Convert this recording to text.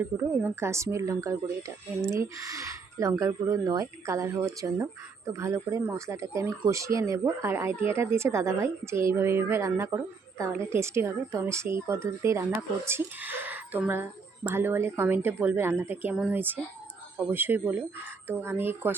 গুঁড়ো এবং কাশ্মীর লঙ্কার গুঁড়ো, এটা এমনি লঙ্কার গুঁড়ো নয়, কালার হওয়ার জন্য। তো ভালো করে মশলাটাকে আমি কষিয়ে নেব। আর আইডিয়াটা দিয়েছে দাদাভাই যে এইভাবে এইভাবে রান্না করো তাহলে টেস্টি হবে। তো আমি সেই পদ্ধতিতেই রান্না করছি। তোমরা ভালো হলে কমেন্টে বলবে রান্নাটা কেমন হয়েছে, অবশ্যই বলো। তো আমি এই।